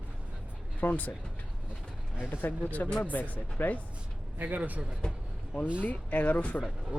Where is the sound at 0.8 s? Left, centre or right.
Left.